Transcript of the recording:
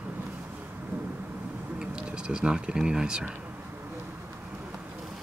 Just does not get any nicer.